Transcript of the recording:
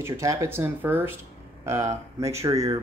Get your tappets in first. Make sure your